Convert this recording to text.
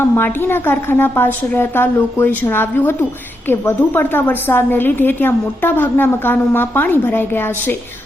માટીના કારખાના પાછળ રહેતા લોકોએ જણાવ્યું હતું કે વધુ પડતા વરસાદને લીધે ત્યાં મોટાભાગના મકાનોમાં પાણી ભરાઈ ગયા છે.